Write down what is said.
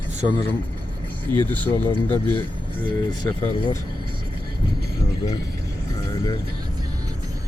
Sanırım 7 sıralarında bir sefer var. Orada öyle.